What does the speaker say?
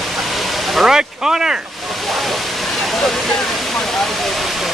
All right, Connor.